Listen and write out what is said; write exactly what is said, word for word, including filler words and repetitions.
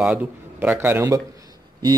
pra caramba. E